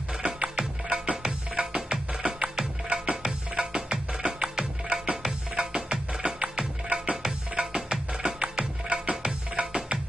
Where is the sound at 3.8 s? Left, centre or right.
Right.